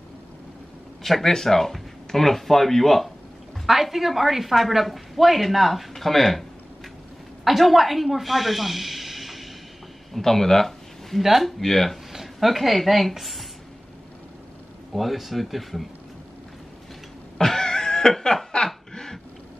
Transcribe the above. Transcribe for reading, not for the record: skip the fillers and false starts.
Check this out. I'm going to fiber you up. I think I'm already fibered up quite enough. Come here. I don't want any more fibers on me. I'm done with that. You done? Yeah. Okay, thanks. Why are they so different?